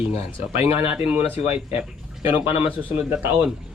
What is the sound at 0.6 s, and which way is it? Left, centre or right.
Speech, right.